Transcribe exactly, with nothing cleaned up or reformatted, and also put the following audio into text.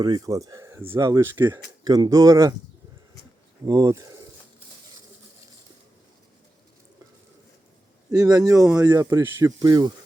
Приклад. Залишки кондора. От. І на нього я прищепив.